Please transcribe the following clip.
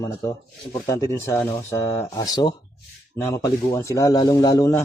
Na to. Importante din sa ano, sa aso na mapaliguan sila, lalong-lalo na.